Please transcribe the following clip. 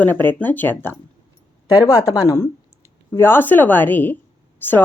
ప్రయత్నం చేద్దాం. తరువాత మనం వ్యాసుల వారి.